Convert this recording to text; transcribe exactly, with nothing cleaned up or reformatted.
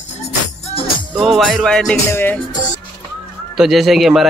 दो wire wire निकले हुए हैं। तो जैसे कि हमारा।